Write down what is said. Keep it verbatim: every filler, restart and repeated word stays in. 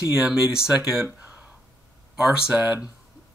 T M eighty-second R S A D.